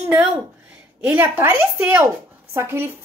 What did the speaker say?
Não. Ele apareceu. Só que ele